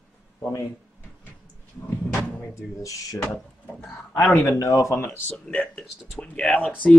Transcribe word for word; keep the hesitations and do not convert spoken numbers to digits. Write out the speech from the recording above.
Let me let me do this shit. I don't even know if I'm gonna submit this to Twin Galaxies.